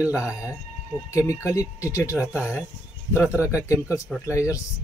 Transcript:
मिल रहा है वो केमिकली ट्रीटेड रहता है, तरह तरह का केमिकल्स फर्टिलाइजर्स।